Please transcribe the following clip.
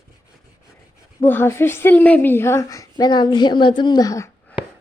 Bu hafif silme mi ya? Ben anlayamadım da.